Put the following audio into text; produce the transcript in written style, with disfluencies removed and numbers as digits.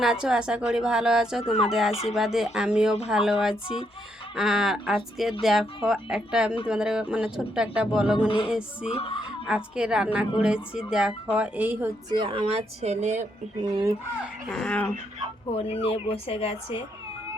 আছো? আশা করি ভালো আছো। তোমাদের আশীর্বাদে আমিও ভালো আছি। আর আজকে দেখো একটা আমি তোমাদের মানে ছোট্ট একটা বলগ নিয়ে এসেছি। আজকে রান্না করেছি। দেখো এই হচ্ছে আমার ছেলে ফোন নিয়ে বসে গেছে।